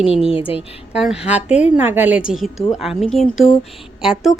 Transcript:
কিনে নিয়ে যাই, কারণ হাতের নাগালে যেহেতু আমি কিন্তু এত।